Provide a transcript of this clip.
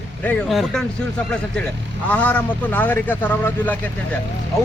Food and civil supplies ಅಂತೇಳಿ, ಆಹಾರ ಮತ್ತು ನಾಗರಿಕ ಸರಬರಾಜು ಇಲಾಖೆ ಅಂತ ಇದೆ.